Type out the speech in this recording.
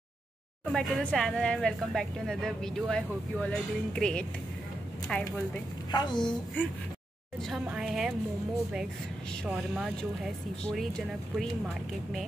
Welcome back to the channel and welcome back to another video. I hope you all are doing great. Hi बोलते। Hi. आज हम आए हैं momo wax shawarma जो है सीफोरी Janakpuri market में।